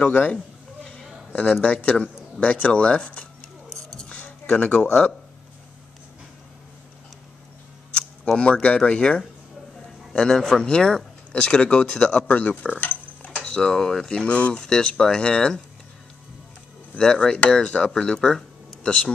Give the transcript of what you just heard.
Guide, and then back to the left. Gonna go up. One more guide right here, and then from here it's gonna go to the upper looper. So if you move this by hand, that right there is the upper looper. The